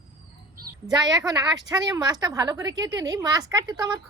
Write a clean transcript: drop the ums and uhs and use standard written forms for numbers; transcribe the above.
যাই এখন আঁশ ছাড়িয়ে মাছটা ভালো করে কেটে নিই। মাছ কাটতে তো আমার।